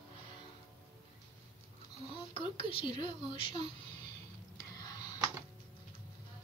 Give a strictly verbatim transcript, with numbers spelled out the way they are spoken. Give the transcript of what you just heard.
Oh, creo que sí rebosa.